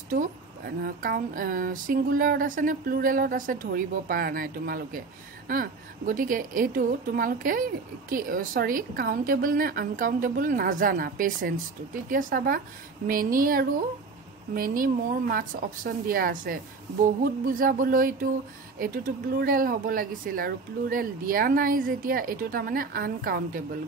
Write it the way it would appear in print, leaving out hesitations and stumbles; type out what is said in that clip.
ছিংগুলাৰত আছে নে প্লুৰেলত আছে ধৰিব পৰা নাই তোমালোকে। হা, গতিকে এইটো তোমালোকে কি, চৰি, কাউণ্টেবল নে আনকাউণ্টেবল নাজানা পেচেঞ্চটো। তেতিয়া চাবা, মেনি আৰু মেনি, মোৰ, মাছ অপশ্যন দিয়া আছে। বহুত বুজাবলৈতো এইটোতো প্লুৰেল হ'ব লাগিছিল আৰু প্লুৰেল দিয়া নাই যেতিয়া এইটো তাৰমানে আনকাউণ্টেবল।